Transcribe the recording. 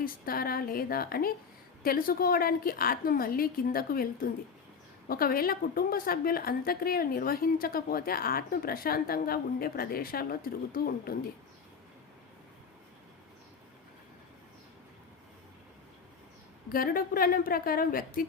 నిర్వహిస్తారా లేదా అని తెలుసుకోవడానికి ఆత్మ మళ్ళీ కిందకు వెళ్తుంది. ఒకవేళ కుటుంబ సభ్యులు అంత్యక్రియలు నిర్వహించకపోతే ఆత్మ ప్రశాంతంగా ఉండే ప్రదేశాల్లో తిరుగుతూ ఉంటుంది. గరుడ పురాణం ప్రకారం వ్యక్తి